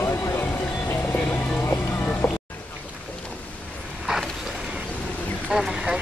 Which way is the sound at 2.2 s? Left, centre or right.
Left.